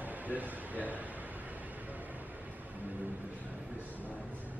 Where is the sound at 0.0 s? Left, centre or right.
Right.